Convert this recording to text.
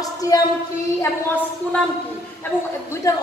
অস্টিয়াম কি এবং অস্কুলাম কি এবং দুইটার।